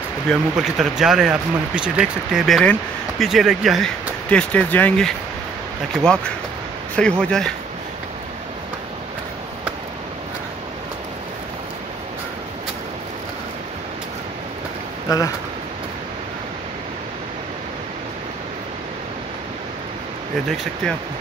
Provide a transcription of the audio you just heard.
अभी हम ऊपर की तरफ जा रहे हैं, आप हमारे पीछे देख सकते हैं बहरीन पीछे रह गया है। तेज़ तेज़ जाएंगे ताकि वॉक सही हो जाए। दादा ये देख सकते हैं आप।